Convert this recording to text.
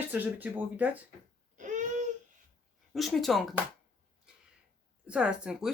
Chcę, żeby cię było widać? Już mnie ciągnie. Zaraz, synku.